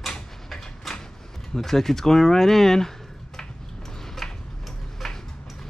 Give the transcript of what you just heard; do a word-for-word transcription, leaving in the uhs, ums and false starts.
Looks like it's going right in.